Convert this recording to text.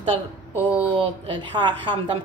والحامضه.